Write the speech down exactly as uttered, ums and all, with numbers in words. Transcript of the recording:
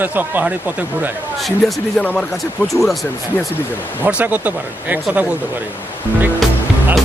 সব পাহাড়ি পথে ঘুরায়। সিনিয়র সিটিজেন আমার কাছে প্রচুর আসেন, সিনিয়র সিটিজেন। ভরসা করতে পারেন, এক কথা বলতে পারি। ঠিক।